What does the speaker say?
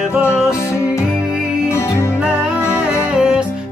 Never seem to last.